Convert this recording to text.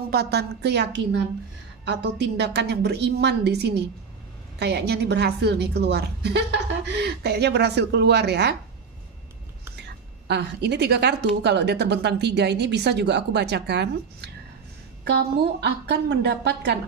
Lompatan keyakinan atau tindakan yang beriman di sini. Kayaknya nih berhasil nih keluar. Kayaknya berhasil keluar ya. Ah, ini tiga kartu, kalau dia terbentang tiga ini bisa juga aku bacakan. Kamu akan mendapatkan.